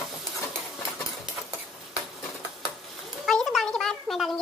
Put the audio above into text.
और ये सब डालने के बाद मैं डालूंगी।